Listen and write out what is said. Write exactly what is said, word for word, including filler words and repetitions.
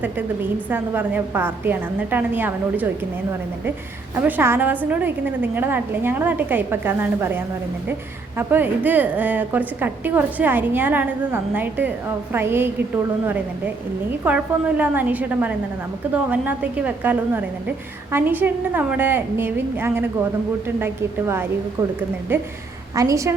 ഇത് ബീൻസാന്ന് പറഞ്ഞ പാർട്ടിയാണ്, എന്നിട്ടാണ് നീ അവനോട് ചോദിക്കുന്നതെന്ന് പറയുന്നുണ്ട്. അപ്പോൾ ഷാനവാസിനോട് ചോദിക്കുന്നുണ്ട്, നിങ്ങളുടെ നാട്ടിൽ, ഞങ്ങളുടെ നാട്ടിൽ കൈപ്പക്കാന്നാണ് പറയാന്ന് പറയുന്നുണ്ട്. അപ്പോൾ ഇത് കുറച്ച് കട്ടി കുറച്ച് അരിഞ്ഞാലാണിത് നന്നായിട്ട് ഫ്രൈ ആയി കിട്ടുള്ളൂ എന്ന് പറയുന്നുണ്ട്. ഇല്ലെങ്കിൽ കുഴപ്പമൊന്നുമില്ല എന്ന് അനീഷേട്ടൻ പറയുന്നുണ്ട്. നമുക്കിത് ഓവനകത്തേക്ക് വെക്കാമല്ലോ എന്ന് പറയുന്നുണ്ട്. അനീഷേട്ടന് നമ്മുടെ നെവിൻ അങ്ങനെ ഗോതമ്പ് പുട്ടുണ്ടാക്കിയിട്ട് വാരി കൊടുക്കുന്നുണ്ട്. അനീഷേട്ടൻ.